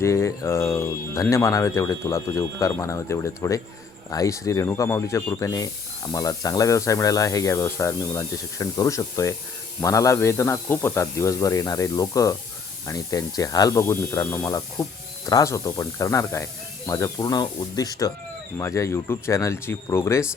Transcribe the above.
धन्य मानावे तेवढे तुला, तुझे उपकार मानावे तेवढे थोडे. आई श्री रेणुका माऊलीच्या कृपेने आम्हाला चांगला व्यवसाय मिळाला आहे. या व्यवसायात मी मुलांचे शिक्षण करू शकतो आहे. मनाला वेदना खूप होतात. दिवसभर येणारे लोक आणि त्यांचे हाल बघून मित्रांनो, मला खूप त्रास होतो, पण करणार काय? माझं पूर्ण उद्दिष्ट माझ्या यूट्यूब चॅनलची प्रोग्रेस.